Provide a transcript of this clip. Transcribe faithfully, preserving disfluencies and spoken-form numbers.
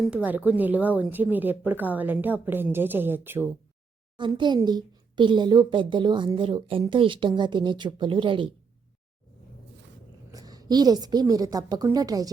Month వరకు నిల్వ ఉంచి మీరు ఎప్పుడు కావాలంటే అప్పుడు ఎంజాయ్ చేయొచ్చు. అంతే అండి, పిల్లలు పెద్దలు అందరూ ఎంతో ఇష్టంగా తినే చుప్పలు రెడీ. ఈ రెసిపీ మీరు తప్పకుండా ట్రై.